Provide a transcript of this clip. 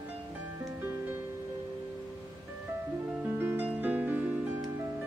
(no speech)